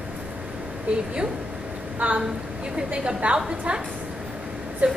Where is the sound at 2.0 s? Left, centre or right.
Right.